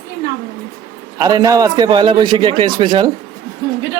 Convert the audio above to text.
আরে নাও, আজকে পয়লা বৈশাখী একটা স্পেশাল।